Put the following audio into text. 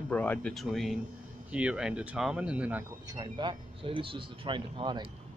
Ride between here and Artarmon, and then I caught the train back. So this is the train departing.